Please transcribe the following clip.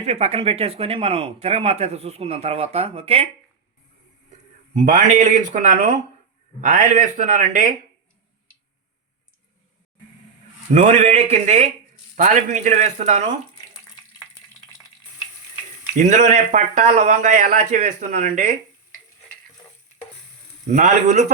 పక్కన పెట్టేసుకొని మనం తిరగమాత అయితే చూసుకుందాం తర్వాత. ఓకే, బాండి వెలిగించుకున్నాను, ఆయిల్ వేస్తున్నానండి. నూనె వేడెక్కింది, తాలింపు గింజలు వేస్తున్నాను. ఇందులోనే పట్టా, లవంగా, ఎలాచి వేస్తున్నానండి. 4 ఉల్లిపాయలు.